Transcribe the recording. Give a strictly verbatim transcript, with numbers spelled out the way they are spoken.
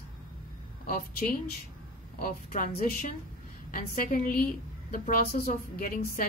of change, of transition, and secondly, the process of getting settled.